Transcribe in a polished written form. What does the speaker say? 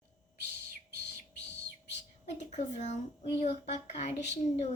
Piş, piş, piş, piş. Hadi kızım uyu. Bak kardeşin de.